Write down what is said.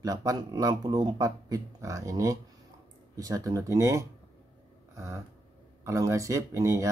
8 64 bit. Nah, ini bisa download ini. Nah, kalau nggak zip ini ya.